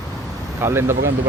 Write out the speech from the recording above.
காலைல இந்த பக்கம்.